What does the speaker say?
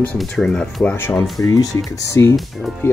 So I'm gonna turn that flash on for you so you can see.